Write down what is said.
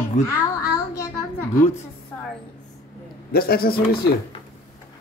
Good. I'll get on the Good. Accessories. There's accessories here.